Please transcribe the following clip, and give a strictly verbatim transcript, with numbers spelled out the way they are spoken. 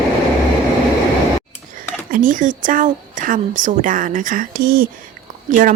อันนี้คือเจ้าทำโซดานะคะที่ เยอร